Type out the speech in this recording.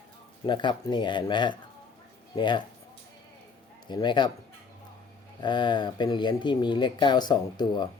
นะครับนี่เห็นไหมฮะ นี่ฮะ เห็นไหมครับ เป็นเหรียญที่มีเลข 9 2 ตัว